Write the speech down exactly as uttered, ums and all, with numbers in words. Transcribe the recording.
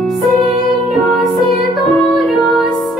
Си, ля, си, до, ля, си.